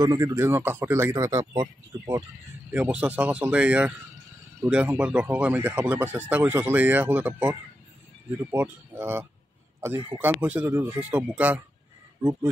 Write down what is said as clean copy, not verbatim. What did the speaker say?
নেকি দুলীয়াজানৰ কাষতে লাগি থকা এটা পথ, যিটো পথ এই অৱস্থা চাওক। আচলতে ইয়াৰ দুলীয়াজান সংবাদ দৰ্শকক আমি দেখাবলৈ চেষ্টা কৰিছোঁ। আচলতে এয়া হ'ল এটা পথ, যিটো পথ আজি শুকান হৈছে যদিও যথেষ্ট বোকা ৰূপ লৈছে।